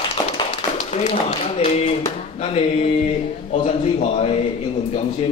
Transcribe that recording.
所以吼，咱的乌山水库的营运中心。